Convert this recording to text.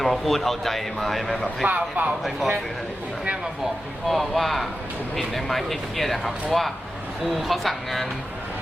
มาพูดเอาใจไม้ไหมแบบให้ เปล่าเปล่า ให้พ่อซื้อให้ ผมแค่มาบอกคุณพ่อว่าผมเห็นในไม้เครียดๆอะครับ เพราะว่าครูเขาสั่งงาน